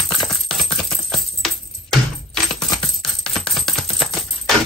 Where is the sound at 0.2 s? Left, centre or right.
Centre.